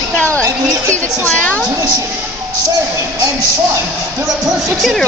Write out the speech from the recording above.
Bella, do you see the clown? Family and fun. They're a perfect Look at her.